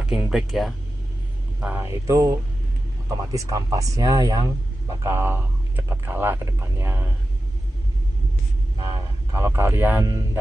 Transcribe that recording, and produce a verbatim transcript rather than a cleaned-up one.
Parking brake ya. Nah, itu otomatis kampasnya yang bakal cepat kalah ke depannya. Nah, kalau kalian